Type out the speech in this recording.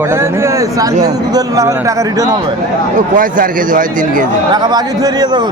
টাকা রিটার্ন হবে। ও কয় 4 কেজি হয়, 3 কেজি। টাকা বাকি ধরে নিয়ে যাবো।